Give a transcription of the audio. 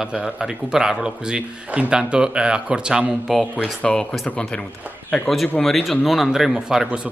Andate a recuperarvelo, così intanto accorciamo un po' questo contenuto. Ecco, oggi pomeriggio non andremo a fare questo